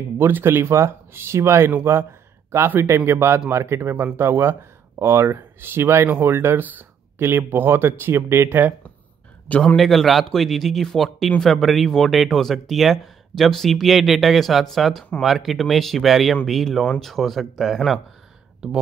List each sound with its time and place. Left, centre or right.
0.2 s speech: right
9.5 s a man's voice: centre
9.8 s speech: centre